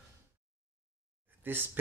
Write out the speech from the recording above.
This